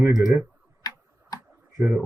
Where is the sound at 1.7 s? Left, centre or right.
Right.